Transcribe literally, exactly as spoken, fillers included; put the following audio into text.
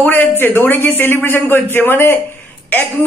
দৌড়ে যাচ্ছে, দৌড়ে গিয়ে সেলিব্রেশন করছে, মানে এক।